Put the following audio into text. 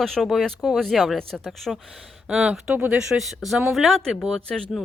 Що обов'язково з'являться. Так що, хто буде щось замовляти, бо це ж, ну,